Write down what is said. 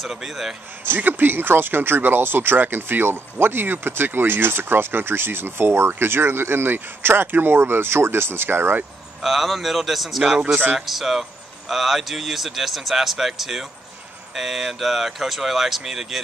It'll be there. You compete in cross country, but also track and field. What do you particularly use the cross country season for? Because you're in the track, you're more of a short distance guy, right? I'm a middle distance guy for track, so I do use the distance aspect too. And Coach really likes me to get